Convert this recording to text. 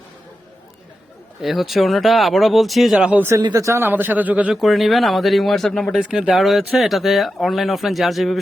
এ হচ্ছে ওড়নাটা। আবারও বলছি, যারা হোলসেল নিতে চান আমাদের সাথে যোগাযোগ করে নেবেন। আমাদের এই হোয়াটসঅ্যাপ নাম্বারটা স্ক্রিনে দেওয়া রয়েছে, এটাতে অনলাইন অফলাইন যার যেভাবে।